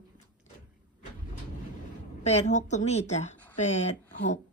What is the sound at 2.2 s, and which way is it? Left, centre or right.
Speech, left.